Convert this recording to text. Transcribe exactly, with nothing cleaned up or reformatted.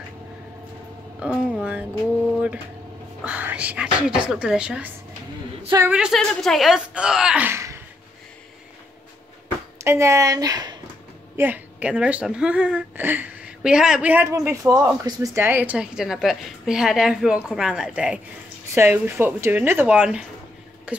Oh my god. Oh, she actually just looked delicious. Mm. So we're just doing the potatoes. Ugh. And then, yeah, getting the roast on. We had we had one before on Christmas Day, a turkey dinner, but we had everyone come round that day. So we thought we'd do another one because